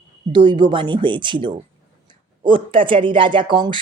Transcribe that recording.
দৈববাণী হয়েছিল। অত্যাচারী রাজা কংস।